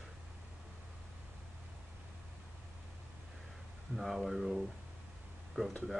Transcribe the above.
Now I will go to the